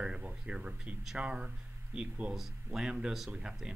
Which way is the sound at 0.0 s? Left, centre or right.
Centre.